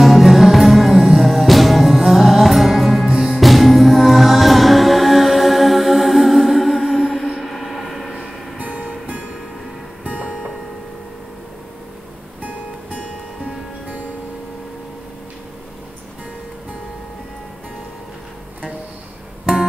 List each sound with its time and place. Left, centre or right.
0.0 s music: centre
7.3 s a sound: centre
8.5 s music: right
10.0 s music: right